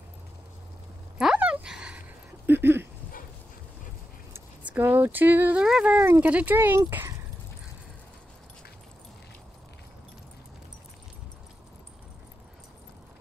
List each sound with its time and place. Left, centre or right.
1.2 s dog: centre
2.4 s a sound: right
4.6 s speech: right
5.6 s speech: centre
5.9 s speech: right